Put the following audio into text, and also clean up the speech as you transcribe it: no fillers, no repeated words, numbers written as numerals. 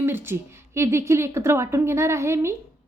मिरची हे देखील एकत्र वाटून घेणार आहे मी.